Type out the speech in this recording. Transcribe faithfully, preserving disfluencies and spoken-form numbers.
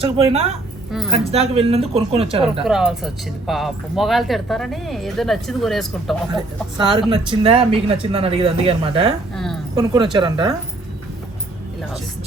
నచ్చకపోయినా కంచి దాకా వెళ్ళినందుకు కొనుక్కొని వచ్చారంట. కొనుక్కు రావాల్సి వచ్చింది పాపం. మొగాలు తిడతారని ఏదో నచ్చింది కొనేసుకుంటాం. సార్కి నచ్చిందా మీకు నచ్చిందా అని అడిగేది అందుకే అనమాట. ఆ, కొనుక్కొని వచ్చారంట. ఇలా వస్తుంది.